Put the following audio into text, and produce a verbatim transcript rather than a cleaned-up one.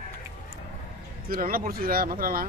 சரி, நல்லா பிடிச்சிதுடா மசாலாலாம்.